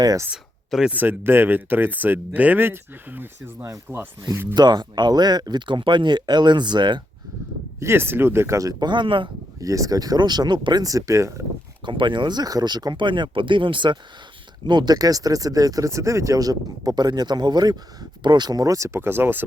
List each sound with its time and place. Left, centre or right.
0.9 s speech: right
4.5 s speech: right
7.8 s speech: right
8.8 s speech: right
9.6 s speech: right
10.8 s speech: right
11.9 s speech: right
14.7 s speech: right
18.9 s speech: right